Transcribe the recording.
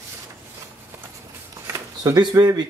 So this way we